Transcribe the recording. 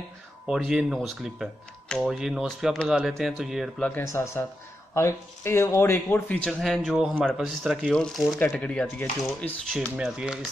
और ये nose clip है, तो ये नोज़ पे आप लगा लेते हैं। तो ये ईयर प्लग हैं साथ साथ। और एक और फीचर हैं जो हमारे पास इस तरह की और कैटेगरी आती है जो इस शेप में आती है। इस।